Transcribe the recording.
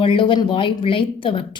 Valluvan வாய் விளைத்தவற்றுள்.